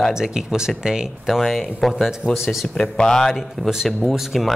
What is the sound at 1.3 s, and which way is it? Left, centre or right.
Speech, centre.